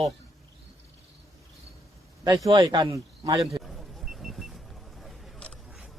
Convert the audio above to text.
ได้ช่วยกันมาจนถึง